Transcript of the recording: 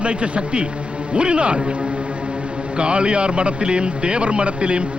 നയിച്ച ശക്തി ഒരു നാൾ കാളിയാർ മഠത്തിലെയും ദേവർ മഠത്തിലെയും.